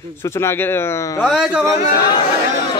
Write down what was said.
ସୂଚନା। ଜୟ ଜଗନ୍ନାଥ।